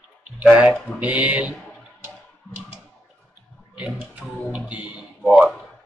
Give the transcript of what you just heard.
that nail into the wall.